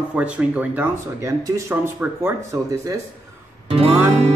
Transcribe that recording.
Fourth string going down. So again, two strums per chord. So this is 1,